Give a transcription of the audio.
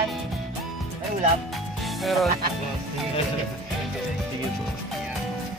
May ulam? Meron. Sige po.